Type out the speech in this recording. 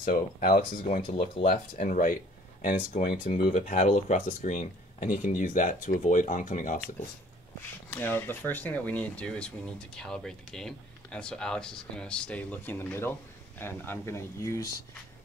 So Alex is going to look left and right, and it's going to move a paddle across the screen, and he can use that to avoid oncoming obstacles. Now, the first thing that we need to do is we need to calibrate the game. And so Alex is going to stay looking in the middle, and I'm going to use